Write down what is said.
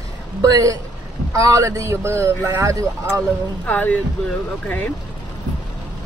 But all of the above. Like, I do all of them. All of the above, okay.